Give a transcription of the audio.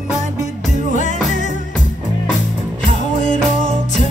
Might be doing, how it all turned.